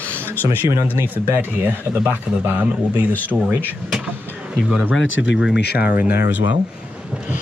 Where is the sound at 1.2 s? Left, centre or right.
Right.